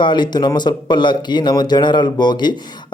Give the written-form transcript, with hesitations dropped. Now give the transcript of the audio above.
ಖಾಲಿ ಇತ್ತು. ನಮ್ಮ ಸ್ವಲ್ಪ ಲಕ್ಕಿ, ನಮ್ಮ ಜನರಲ್ ಬೋಗಿ.